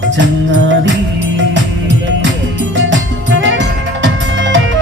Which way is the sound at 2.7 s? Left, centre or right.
Right.